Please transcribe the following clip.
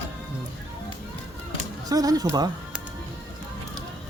승현이 한 입 줘봐.